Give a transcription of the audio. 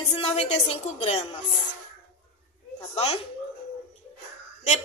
295 gramas, tá bom?